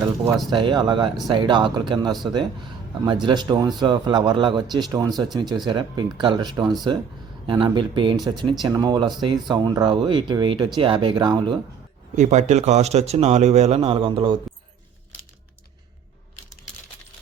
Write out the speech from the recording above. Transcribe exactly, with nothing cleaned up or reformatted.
వెడల్పుగా వస్తాయి. అలాగా సైడ్ ఆకుల కింద వస్తుంది. మధ్యలో స్టోన్స్ ఫ్లవర్ లాగా వచ్చి స్టోన్స్ వచ్చినాయి చూసారా, pink colour stones, enamel paints వచ్చినాయి. చిన్న మువ్వలు వస్తాయి, సౌండ్ రావు. ఇటు వెయిట్ వచ్చి యాభై గ్రాములు. ఈ పట్టీల కాస్ట్ వచ్చి నాలుగు వేల నాలుగు వందలు అవుతుంది.